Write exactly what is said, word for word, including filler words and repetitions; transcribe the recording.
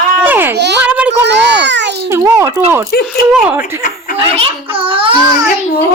এই, মারামারি করো, ওট ওট ওট।